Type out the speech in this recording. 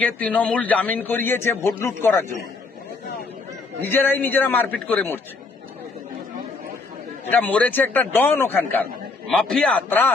তৃণমূল জামিন করিয়েছে ভোট লুট করার জন্য, নিজেরাই নিজেরা মারপিট করে মরছে। এটা মরেছে একটা ডন, ওখানকার মাফিয়া, ত্রাস।